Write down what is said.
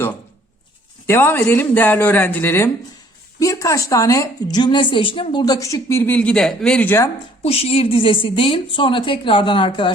Devam edelim değerli öğrencilerim. Birkaç tane cümle seçtim. Burada küçük bir bilgi de vereceğim. Bu şiir dizesi değil. Sonra tekrardan arkadaşlar.